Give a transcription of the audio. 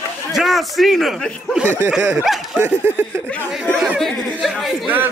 John Cena.